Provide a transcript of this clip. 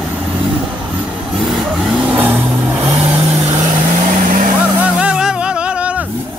Bora, bora, bora, bora, bora, bora.